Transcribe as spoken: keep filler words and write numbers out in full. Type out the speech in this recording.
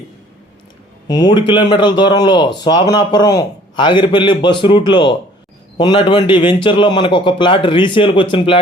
మూడు కిలోమీటర్ల దూరంలో శోభనాపురం ఆగిరిపల్లి బస్సు రూట్లో ఉన్నటువంటి వెంచర్లో మనకు ఒక ప్లాట్ రీసేల్కి వచ్చిన ప్లాట్.